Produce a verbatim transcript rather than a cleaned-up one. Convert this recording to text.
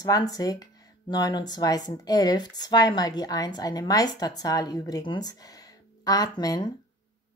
Zwanzig, neun und zwei sind elf, zweimal die eins, eine Meisterzahl übrigens. Atmen.